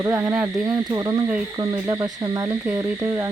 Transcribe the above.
അങ്ങനെ അധികം ചോറൊന്നും കഴിക്കൊന്നുമില്ല. പക്ഷെ എന്നാലും കയറിയിട്ട്.